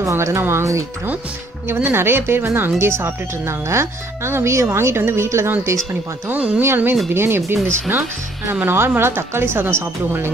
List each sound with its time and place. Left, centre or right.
0.0 s speech: right
6.2 s speech: centre
6.6 s speech: right
8.5 s speech: right